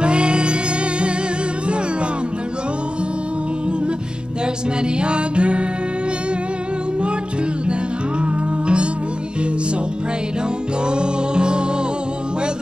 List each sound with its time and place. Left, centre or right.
0.0 s music: right
4.9 s music: right
8.2 s music: right
10.9 s music: right